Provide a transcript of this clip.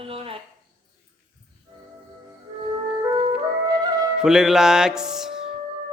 Fully relax.